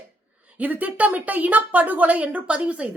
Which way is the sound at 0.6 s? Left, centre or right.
Right.